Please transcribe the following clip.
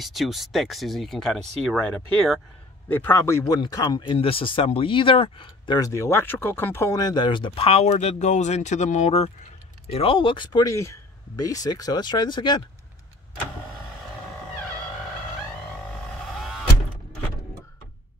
Two sticks, as you can kind of see right up here. They probably wouldn't come in this assembly either. There's the electrical component. There's the power that goes into the motor. It all looks pretty basic, so let's try this again.